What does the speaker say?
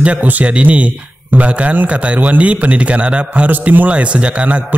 Sejak usia dini. Bahkan, kata Irwandi, pendidikan adab harus dimulai sejak anak